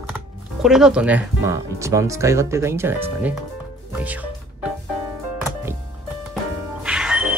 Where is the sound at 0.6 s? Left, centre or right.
Centre.